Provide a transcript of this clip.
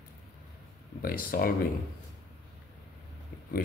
By solving equation.